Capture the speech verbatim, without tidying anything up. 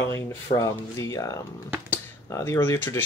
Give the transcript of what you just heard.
From the um, uh, the earlier tradition.